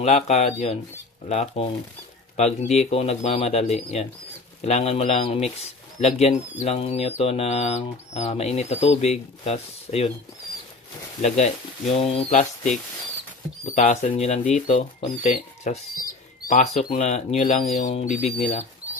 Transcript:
Lakad, yun. Wala akong, pag hindi ko nagmamadali, yan. Kailangan mo lang mix. Lagyan lang nyo to ng mainit na tubig. Tapos, ayun. Lagay yung plastic, butasan nyo lang dito, konti. Tapos, pasok na nyo lang yung bibig nila.